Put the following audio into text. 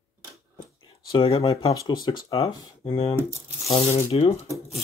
So I got my popsicle sticks off, and then all I'm going to do is